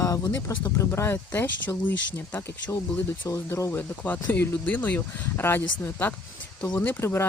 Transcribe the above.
Вони просто прибирають те, що лишнє, так, якщо ви були до цього здоровою, адекватною людиною, радісною, так, то вони прибирають.